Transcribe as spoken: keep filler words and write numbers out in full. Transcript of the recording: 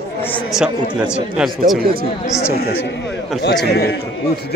ستة وثلاثين ألف وثمانمائة، ستة وثلاثين ألف وثمانمائة درهم.